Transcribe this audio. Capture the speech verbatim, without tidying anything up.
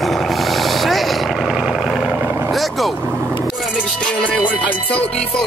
Shit. Let go. Nigga still ain't working. I done told these folks.